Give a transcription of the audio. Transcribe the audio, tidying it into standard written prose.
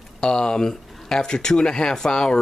After 2.5 hours.